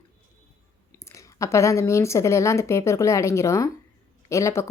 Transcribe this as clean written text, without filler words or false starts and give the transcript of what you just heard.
அப்போ தான் அந்த மீன் செதிலெல்லாம் அந்த பேப்பருக்குள்ளே அடங்கிரும். எல்லா பக்கம்.